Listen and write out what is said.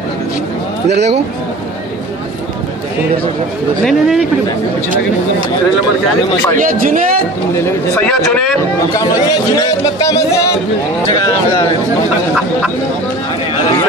इधर देखो। नहीं नहीं नहीं, सीरियल नंबर क्या है? सैयद जुनेद। सैयद जुनेद। मक्का मस्जिद।